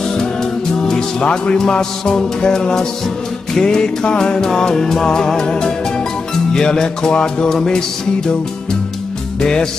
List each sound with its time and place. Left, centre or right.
0.1 s music: centre
9.4 s music: centre